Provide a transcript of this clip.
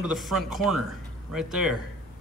To the front corner, right there.